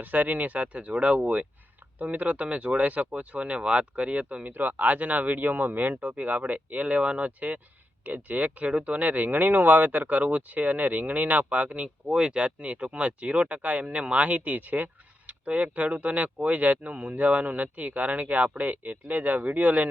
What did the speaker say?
નર્સરીની સાથે જોડાવવું હોય તો મિત્રો તમે જોડાઈ શકો છો. અને વાત કરીએ તો મિત્રો, આજના વિડીયોમાં મેઇન ટોપિક આપણે એ લેવાનો છે કે જે ખેડૂતોને રીંગણીનું વાવેતર કરવું છે અને રીંગણીના પાકની કોઈ જાતની ટૂંકમાં 0% એમને માહિતી છે, તો એ ખેડૂતોને કોઈ જાતનું મૂંઝાવાનું નથી, કારણ કે આપણે એટલે જ આ વિડીયો લઈને.